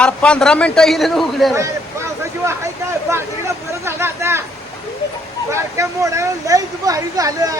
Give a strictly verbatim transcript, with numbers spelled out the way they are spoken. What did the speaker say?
अरे पंधरा मिनिटं येईल उघडेल. पावसाशिवाय आहे काय? बाजरीला बरं झालं आता. बारक्या मोडायला लयच भारी झालं.